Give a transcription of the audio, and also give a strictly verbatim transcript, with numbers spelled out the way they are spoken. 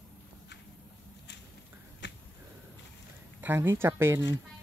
ทางนี้จะเป็น